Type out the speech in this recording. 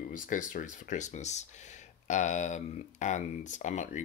It was Ghost Stories for Christmas, and I might